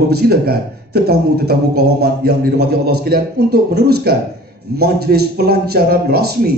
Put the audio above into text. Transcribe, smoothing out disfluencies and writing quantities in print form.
Mempersilakan tetamu-tetamu kehormat yang dirahmati Allah sekalian untuk meneruskan majlis pelancaran rasmi.